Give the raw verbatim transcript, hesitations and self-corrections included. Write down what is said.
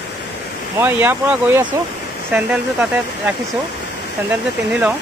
মই ইয়াৰ পৰা গৈ আছোঁ, চেণ্ডেলযোৰ তাতে ৰাখিছোঁ, চেণ্ডেলযোৰ পিন্ধি লওঁ।